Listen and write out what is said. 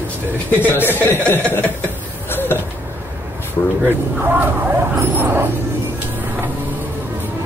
Dave. For real. Right.